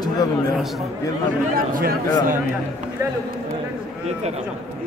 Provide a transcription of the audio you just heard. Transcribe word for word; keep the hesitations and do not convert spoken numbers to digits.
Yeter ama.